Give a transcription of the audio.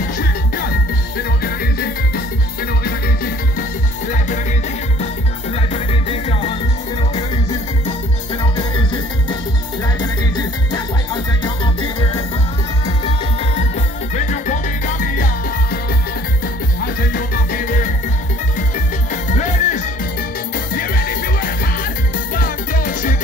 Three, girl. Me know it ain't easy. Me know it ain't easy. Life ain't easy. Life ain't easy, girl. Me know it ain't easy. Me know it ain't easy. Life ain't easy. That's why I say you have to work hard. When you come in on me yard, I say you have to work. Ladies, you ready to work hard? 1, 2, 3.